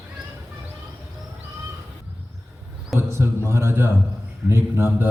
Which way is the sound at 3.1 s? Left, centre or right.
Right.